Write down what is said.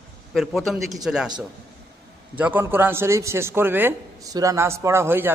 ফের প্রথম দিকে চলে আসো। যখন কোরআন শরীফ শেষ করবে, সূরা নাস পড়া হয়ে যাবে।